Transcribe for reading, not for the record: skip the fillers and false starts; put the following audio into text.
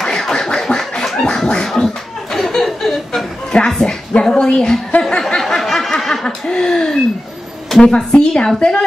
Gracias, ya no podía. Me fascina. ¿A usted no le